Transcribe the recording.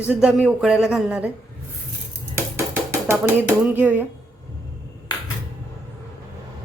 सुद्धा मी उकळायला घालणार आहे. आता आपण हे धुवून घेऊया.